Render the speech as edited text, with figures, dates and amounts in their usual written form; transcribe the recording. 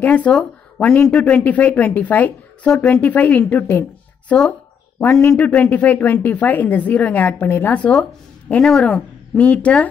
So 1 into 25 25. So 25 into 10. So 1 into 25 25, இந்த 0 இங்கே add பண்ணிடலாம். ஸோ என்ன வரும்? மீட்டர்.